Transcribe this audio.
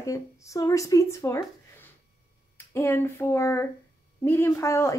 Slower speeds for. And for medium pile, I